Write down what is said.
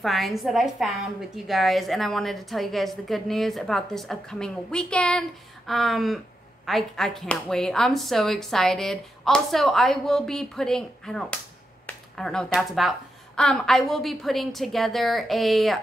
Finds that I found with you guys, and I wanted to tell you guys the good news about this upcoming weekend. I can't wait. I'm so excited. Also, I will be putting, I don't know what that's about. I will be putting together a